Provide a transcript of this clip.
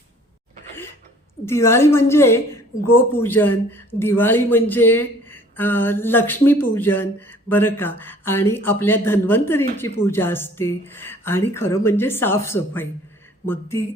दिवाळी म्हणजे गोपूजन, दिवाळी म्हणजे लक्ष्मीपूजन बरं का, आणि आपल्या धन्वंतरींची पूजा असते आणि खरं म्हणजे साफसफाई. मग ती.